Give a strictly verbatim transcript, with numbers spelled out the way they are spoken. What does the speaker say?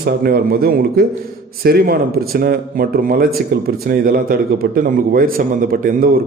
சாப்பிட்டே வரும்போது உங்களுக்கு செரிமானம் பிரச்சனை மற்றும் மலச்சிக்கல் பிரச்சனை இதெல்லாம் தடுக்கப்பட்டு நம்மளுக்கு வயிறு சம்மந்தப்பட்ட எந்த ஒரு